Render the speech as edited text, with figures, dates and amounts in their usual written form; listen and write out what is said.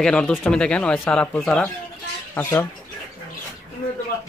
দেখেন ওর দুষ্টমি দেখেন, ওই সারা ফুল সারা আসো।